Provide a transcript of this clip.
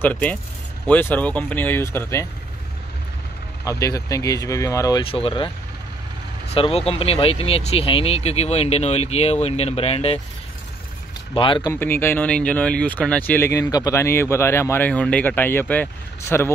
करते हैं वो ये सर्वो कंपनी का यूज़ करते हैं। आप देख सकते हैं गेज पे भी हमारा ऑयल शो कर रहा है। सर्वो कंपनी भाई इतनी अच्छी है ही नहीं, क्योंकि वो इंडियन ऑयल की है, वो इंडियन ब्रांड है। बाहर कंपनी का इन्होंने engine oil use करना चाहिए, लेकिन इनका पता नहीं, ये बता रहे हैं हमारे हुंडई का टाई अप है सर्वो।